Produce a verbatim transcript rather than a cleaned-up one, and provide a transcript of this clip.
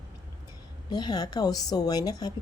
เนื้อหาเก่าสวยนะคะ